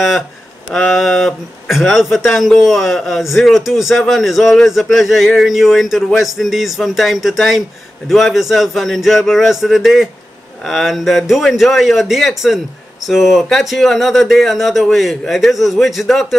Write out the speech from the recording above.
Alpha Tango 027. It's always a pleasure hearing you into the West Indies from time to time. Do have yourself an enjoyable rest of the day, and do enjoy your DXing. So catch you another day, another way. This is Witch Doctor.